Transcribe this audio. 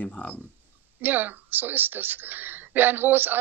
Haben. Ja, so ist es. Wer ein hohes